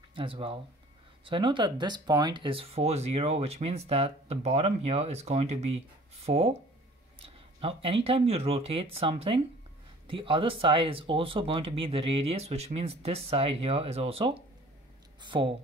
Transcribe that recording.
as well. So I know that this point is 4, 0, which means that the bottom here is going to be 4. Now anytime you rotate something, the other side is also going to be the radius, which means this side here is also 4.